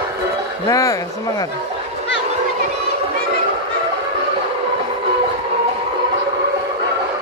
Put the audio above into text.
Nah, semangat.